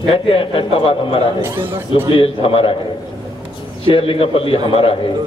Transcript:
कहते हैं खैरताबाद हमारा है, जुबली हिल्स हमारा है, शेरलिंगमपल्ली हमारा है,